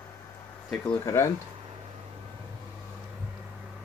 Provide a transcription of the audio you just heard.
Take a look around.